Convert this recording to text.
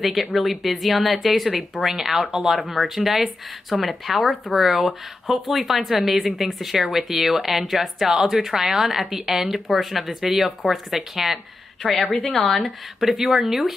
They get really busy on that day, so they bring out a lot of merchandise. So I'm gonna power through, hopefully find some amazing things to share with you, and just I'll do a try on at the end portion of this video, of course, because I can't try everything on. But if you are new